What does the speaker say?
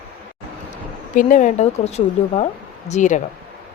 പിന്നെ വേണ്ടത് കുറച്ച് ഉലുവ, ജീരകം.